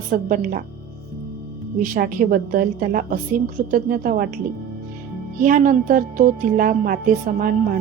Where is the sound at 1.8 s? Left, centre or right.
Centre.